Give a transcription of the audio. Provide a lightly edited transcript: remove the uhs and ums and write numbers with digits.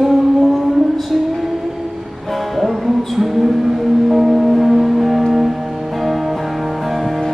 我们心到过去。